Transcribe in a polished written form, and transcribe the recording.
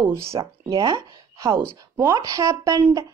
A house. What happened?